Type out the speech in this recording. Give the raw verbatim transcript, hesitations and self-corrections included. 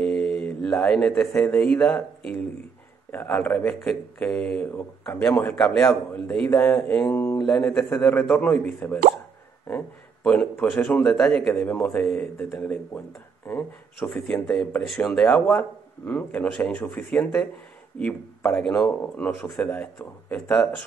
La N T C de ida y al revés, que, que cambiamos el cableado, el de ida en la N T C de retorno y viceversa, ¿eh? Pues, pues es un detalle que debemos de, de tener en cuenta, ¿eh? Suficiente presión de agua, ¿m? Que no sea insuficiente, y para que no nos suceda esto. Esta